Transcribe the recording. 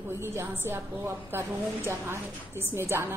होगी, जहाँ से आपको आपका रूम जहाँ है जिसमें जाना।